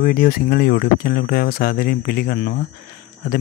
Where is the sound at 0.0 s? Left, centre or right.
Left.